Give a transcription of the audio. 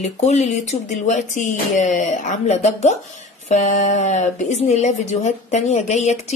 كل اليوتيوب دلوقتي عاملة ضجة. فبإذن الله فيديوهات تانية جاية كتير.